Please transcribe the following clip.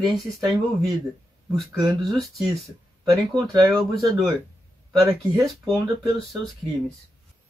Imprensa está envolvida, buscando justiça para encontrar o abusador, para que responda pelos seus crimes.